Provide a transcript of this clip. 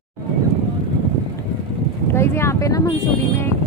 Guys यहाँ पे ना मंसूरी में।